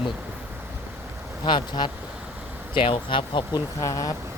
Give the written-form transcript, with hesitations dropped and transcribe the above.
หมึก ภาพชัด แจ๋วครับ ขอบคุณครับ